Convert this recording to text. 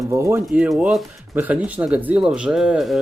Вогонь, і от механічна Годзіла вже.